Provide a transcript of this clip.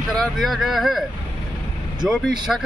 करार दिया गया है। जो भी शख्स।